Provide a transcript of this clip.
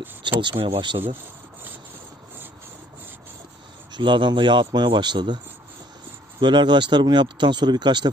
Çalışmaya başladı. Şuralardan da yağ atmaya başladı. Böyle arkadaşlar, bunu yaptıktan sonra birkaç defa